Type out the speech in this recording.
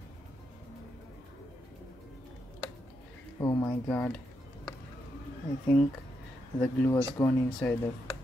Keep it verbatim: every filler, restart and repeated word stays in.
Oh my god, I think the glue has gone inside the